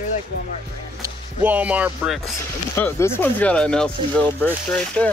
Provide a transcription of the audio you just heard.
They're like Walmart brand. Walmart bricks. This one's got a Nelsonville brick right there.